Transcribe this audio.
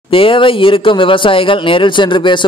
தேவை இருக்கும் விவசாயிகள் நேரில் சென்று பேசும்.